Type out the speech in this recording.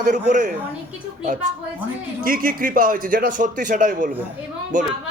উপরে অনেক কিছু কৃপা হয়েছে। কি কি কৃপা হয়েছে যেটা সত্যি সেটাই বলবেন। বলুন। এবং বাবা।